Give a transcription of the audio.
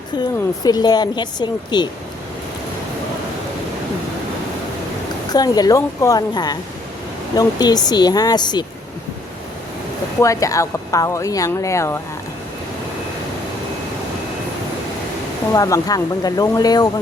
ครึ่งฟินแลนด์เฮลซิงกิ เครื่องจะลงก่อนค่ะ ลงตี 4:50ก็กลัวจะเอากระเป๋าเอาอหยังแล้วอะ เพราะว่าบางครั้งเพิ่นก็ลงเร็วเพิ่น